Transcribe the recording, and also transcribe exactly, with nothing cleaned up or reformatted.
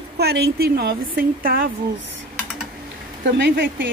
quarenta e nove centavos. Também vai ter